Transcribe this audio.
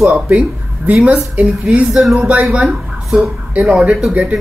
Swapping, we must increase the low by 1. So in order to get